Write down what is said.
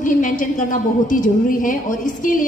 Maintain करना बहुत ही जरूरी है और इसके लिए।